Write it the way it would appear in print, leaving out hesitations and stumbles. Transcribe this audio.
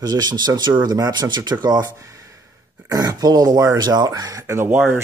Position sensor, the map sensor took off, pulled all the wires out, and the wires